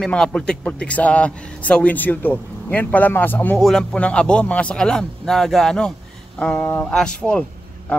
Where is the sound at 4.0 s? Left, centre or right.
Centre.